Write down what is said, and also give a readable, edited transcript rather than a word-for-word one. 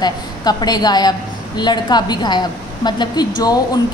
है, कपड़े गायब, लड़का भी गायब, मतलब कि जो उनके।